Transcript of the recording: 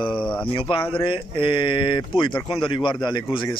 A mio padre. E poi per quanto riguarda le cose che